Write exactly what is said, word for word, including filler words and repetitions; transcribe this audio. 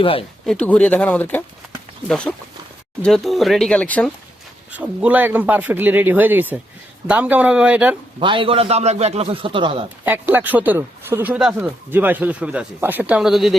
ভাই। একটু ঘুরিয়ে দেখান আমাদেরকে। দর্শক, যেহেতু রেডি কালেকশন, সবগুলো একদম পারফেক্টলি রেডি হয়ে গেছে। দাম কেমন হবে ভাই এটার? ভাই, এগুলোর দাম রাখবে এক লক্ষ সতেরো হাজার। এক লাখ সতেরো। সুযোগ সুবিধা আছে তো? জি ভাই, সুযোগ সুবিধা আছে। পাশেরটা আমরা যদি।